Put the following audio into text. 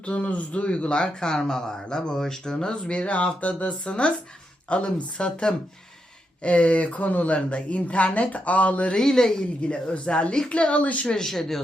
Tuttuğunuz duygular karmalarla boğuştuğunuz bir haftadasınız. Alım satım konularında internet ağlarıyla ilgili özellikle alışveriş ediyorsunuz.